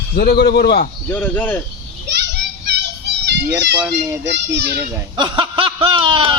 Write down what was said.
জোরে করে পড়বা। জোরে জোরে। বিয়ের পর মেয়েদের কি বেড়ে যায়?